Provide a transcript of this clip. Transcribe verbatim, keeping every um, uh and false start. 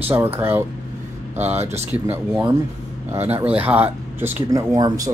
Sauerkraut, uh, just keeping it warm. Uh, not really hot, just keeping it warm so